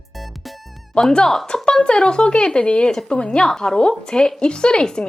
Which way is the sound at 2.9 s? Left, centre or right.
Left.